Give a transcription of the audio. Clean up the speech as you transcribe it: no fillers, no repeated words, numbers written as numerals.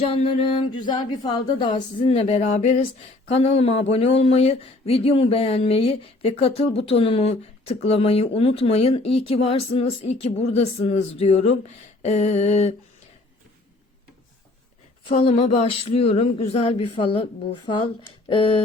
Canlarım, güzel bir falda daha sizinle beraberiz. Kanalıma abone olmayı, videomu beğenmeyi ve katıl butonumu tıklamayı unutmayın. İyi ki varsınız, iyi ki buradasınız diyorum. Falıma başlıyorum. Güzel bir fal bu fal.